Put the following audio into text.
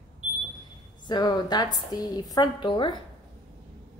So that's the front door.